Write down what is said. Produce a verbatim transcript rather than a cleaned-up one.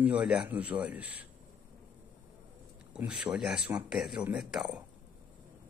Me olhar nos olhos, como se olhasse uma pedra ou metal.